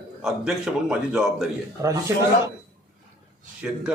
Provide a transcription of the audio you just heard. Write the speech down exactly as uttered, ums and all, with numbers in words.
अध्यक्ष म्हणून माझी जबाबदारी आहे. राजू शेट्टी. शेतकरी.